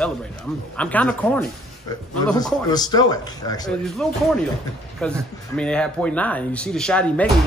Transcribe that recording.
Celebrated. I'm kind of corny. I'm a little corny. It was stoic, actually. It was a little corny, though. Because, I mean, they had 0.9. You see the shot he made.